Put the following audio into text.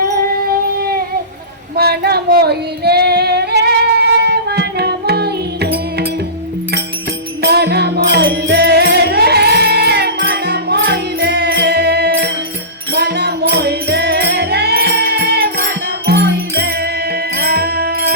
मन मोहिले रे, मन मोहिले, मन मोहिले रे, मन मोहिले, मन मोहिले रे, मन मोहिले.